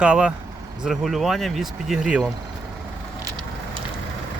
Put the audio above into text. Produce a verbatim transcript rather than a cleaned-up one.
Кава з регулюванням і з підігрівом.